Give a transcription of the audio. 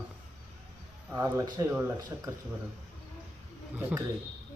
6 ಲಕ್ಷ 7 ಲಕ್ಷ ಖರ್ಚು ಬರೋದು ಎಕರೆ.